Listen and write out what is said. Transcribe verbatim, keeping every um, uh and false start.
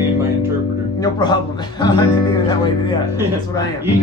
My interpreter. No problem. I didn't think of it that way, but yeah, that's what I am. You,